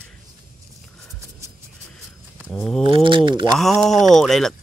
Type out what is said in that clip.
Oh, wow, đây là.